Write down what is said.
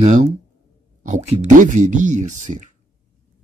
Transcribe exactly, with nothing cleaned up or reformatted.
Não ao que deveria ser.